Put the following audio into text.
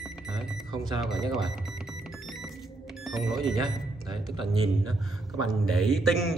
Đấy, không sao cả nhé các bạn, không lỗi gì nhé. Đấy, tức là nhìn đó, các bạn để ý tinh.